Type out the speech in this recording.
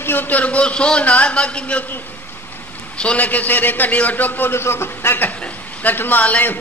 اتي رڳو سون آهي، باقي ٻيو ڪي سون کي سيري ڪڍي وٺو، پوءِ ڏسو ڪٺ مان هلايون.